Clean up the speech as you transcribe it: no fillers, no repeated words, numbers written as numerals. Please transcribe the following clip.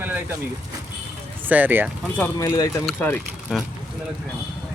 ಮೇಲೆ ಐಟಮಿಗೆ. ಸರಿಯಾ? 1000 ಮೇಲೆ ಐಟಮಿಗೆ ಸಾರಿ.